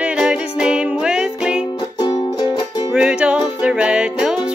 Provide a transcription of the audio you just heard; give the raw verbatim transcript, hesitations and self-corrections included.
Out his name with glee. Rudolph the red-nosed.